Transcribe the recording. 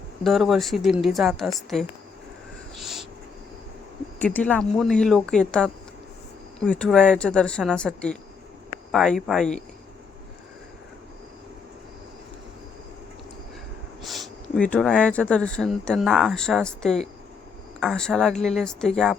दरवर्षी दिंडी जात असते. किती लांबून हे लोक येतात विठुरायाच्या दर्शनासाठी पायी पायी. विठुरायाच्या दर्शन त्यांना आशा असते, आशा लागलेली असते की.